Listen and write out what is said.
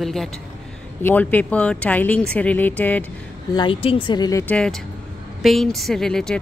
Will get wallpaper, tiling से related, lighting से related, paint से रिलेटेड।